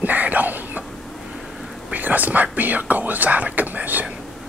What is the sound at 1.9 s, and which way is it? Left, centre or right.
Speech, right.